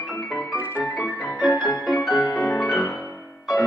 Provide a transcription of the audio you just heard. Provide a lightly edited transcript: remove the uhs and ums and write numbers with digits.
(no speech)